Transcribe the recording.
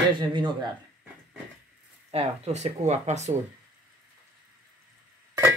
Režem vinograd. Evo, to se kuva pasulj.